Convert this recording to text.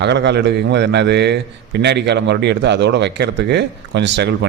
அகலக்கால் எடுக்கும்போது என்னது, பின்னாடி காலை மறுபடியும் எடுத்து அதோடு வைக்கிறதுக்கு கொஞ்சம் ஸ்ட்ரகிள்.